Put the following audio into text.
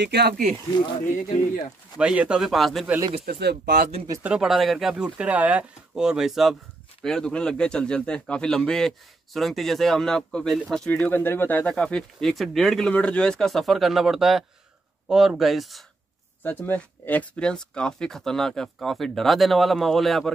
ठीक है आपकी? ठीक है भैया। भाई ये तो अभी 5 दिन पहले बिस्तर से 5 दिन बिस्तर में पड़ा रह करके अभी उठ कर आया है। और भाई साहब पैर दुखने लग गए चल चलते। काफ़ी लंबी सुरंग थी, जैसे हमने आपको पहले फर्स्ट वीडियो के अंदर भी बताया था, काफ़ी 1 से 1.5 किलोमीटर जो है इसका सफ़र करना पड़ता है। और गाइस सच में एक्सपीरियंस काफ़ी खतरनाक है, काफ़ी डरा देने वाला माहौल है यहाँ पर।